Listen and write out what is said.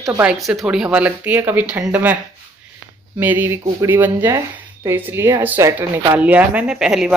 तो बाइक से थोड़ी हवा लगती है, कभी ठंड में मेरी भी कुकड़ी बन जाए, तो इसलिए आज स्वेटर निकाल लिया है मैंने। पहली बार।